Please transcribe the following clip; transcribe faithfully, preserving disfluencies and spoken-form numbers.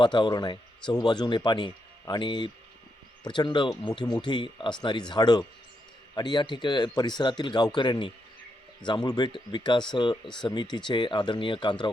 वातावरण आहे, चहूबाजूने पाणी आणि प्रचंड मोठी मोठी असणारी झाडं आणि या ठिका परिसरातील गावकऱ्यांनी जांभूळबेट विकास समितीचे आदरणीय कांतराव.